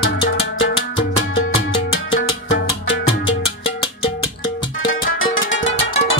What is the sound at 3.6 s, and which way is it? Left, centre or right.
Music, centre.